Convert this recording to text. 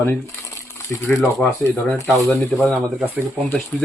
Security লকও আছে। এই ধরনের ট্রাউজার নিতে পারেন আমাদের কাছ থেকে 50 পিসের।